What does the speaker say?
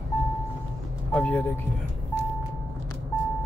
अब ये देखिए।